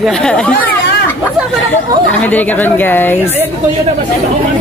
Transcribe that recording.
Guys. Ang diri karon, guys.